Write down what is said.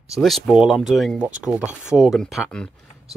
So this ball, I'm doing what's called the Forgan pattern. So